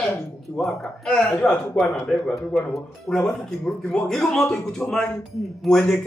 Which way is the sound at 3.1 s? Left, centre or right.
Centre.